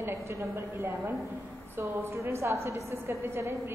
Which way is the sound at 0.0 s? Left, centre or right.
Right.